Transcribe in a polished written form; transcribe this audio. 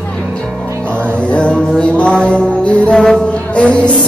I am reminded of a